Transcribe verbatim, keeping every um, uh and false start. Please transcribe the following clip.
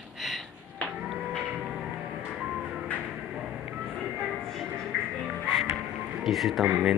伊勢丹。